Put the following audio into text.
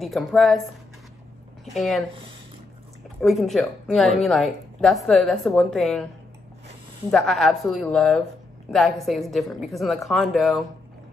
Decompress and we can chill. You know what I mean? Like that's the one thing that I absolutely love that I can say is different, because in the condo,